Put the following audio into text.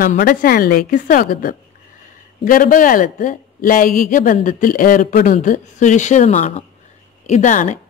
നമ്മുടെ ചാനലിലേക്ക് സ്വാഗതം. ഗർഭകാലത്ത് ലൈംഗിക ബന്ധത്തിൽ ഏർപ്പെടുന്നത് സുരക്ഷിതമാണോ? ഇതാണ്.